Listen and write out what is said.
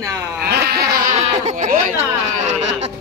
Hola.